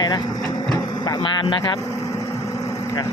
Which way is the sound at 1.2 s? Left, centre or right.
Left.